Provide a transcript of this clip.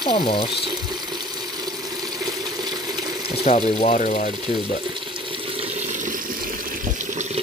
Almost. It's probably waterlogged too, but.